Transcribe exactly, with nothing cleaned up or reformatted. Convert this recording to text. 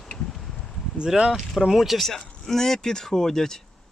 Зря промучився, не підходять.